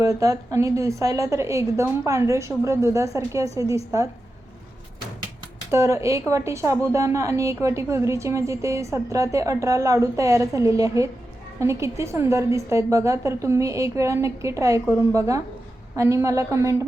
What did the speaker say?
वितळतात आणि दिसायला तर एकदम पांढरे शुभ्र दुधासारखे असे दिसतात. तर एक वाटी साबुदाणा आणि एक वाटी भगरीचे म्हणजे ते 17 ते 18 लाडू तयार झालेले आहेत आणि किती सुंदर दिसत आहेत बघा. तर तुम्ही एक वेळा नक्की ट्राय करून बघा आणि मला कमेंट.